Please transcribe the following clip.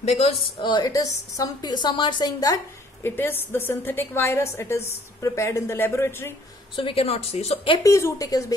Because it is, some are saying that it is the synthetic virus, it is prepared in the laboratory, so we cannot see. So epizootic is